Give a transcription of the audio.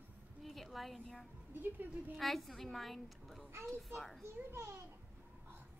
I need to get light in here. Did you poop your pants? I accidentally mined a little too far. You did.